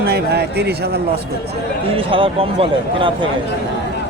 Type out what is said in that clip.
নাই ভাই, 30,000 লস করছে। 30,000 কম বলে কেনার থেকে।